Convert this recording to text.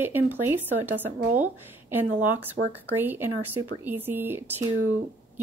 It in place so it doesn't roll, and the locks work great and are super easy to